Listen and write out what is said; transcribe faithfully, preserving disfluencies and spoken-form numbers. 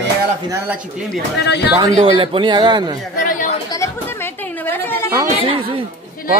Llega a la final a la chiclín, viejo. Cuando le ponía ganas. Pero yo ahorita le puse metes y no hubiera sido la Ah, sí, sí.